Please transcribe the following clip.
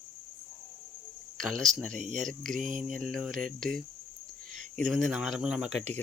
Colours நிறைய இருக்குது. Green, yellow, red. இது வந்து நார்மலாக நம்ம கட்டிக்கலாம்.